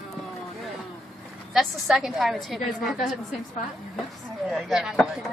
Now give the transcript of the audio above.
That's the second time it's hit me. You guys both got hit in the same spot? In your hips? Yeah, you got it.